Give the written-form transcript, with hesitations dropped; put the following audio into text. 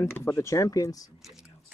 For the champions.